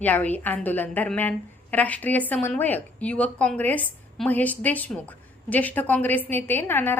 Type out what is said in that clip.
यावेळी आंदोलन दरम्यान राष्ट्रीय समन्वयक युवक काँग्रेस महेश देशमुख, ज्येष्ठ काँग्रेस नेते नाना.